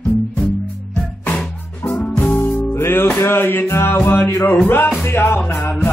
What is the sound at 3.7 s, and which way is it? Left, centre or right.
Music, left.